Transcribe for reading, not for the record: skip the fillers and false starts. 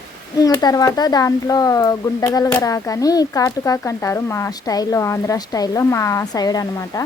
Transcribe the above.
ఇంకా తర్వాత దాంట్లో గుంటగలగరాకని కాటుకాకు అంటారు మా స్టైల్లో, ఆంధ్ర స్టైల్లో మా సైడ్ అనమాట.